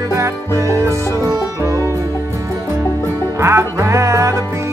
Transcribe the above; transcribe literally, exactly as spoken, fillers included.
That whistle blow. I'd rather be.